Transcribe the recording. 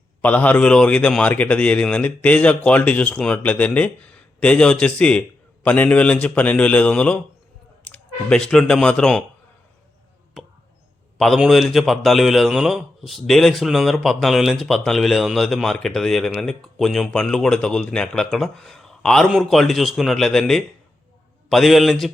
16,000 వరకు అయితే మార్కెట్ అది జరిగిందండి. తేజ క్వాలిటీ చూసుకున్నట్లయితే అండి, తేజ వచ్చేసి 12,000 నుంచి 12,500. బెస్ట్లు ఉంటే మాత్రం 13,000 నుంచి 14,500. డీలక్స్లు ఉంటే 14,000 నుంచి 14,500 అయితే మార్కెట్ అయితే జరిగిందండి. కొంచెం పండ్లు కూడా తగులుతున్నాయి అక్కడక్కడ. ఆరుమూరు క్వాలిటీ చూసుకున్నట్లయితే అండి, 10,000 నుంచి.